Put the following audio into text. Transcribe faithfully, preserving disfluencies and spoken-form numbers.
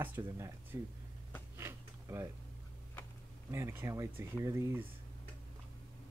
Faster than that too. But man, I can't wait to hear these.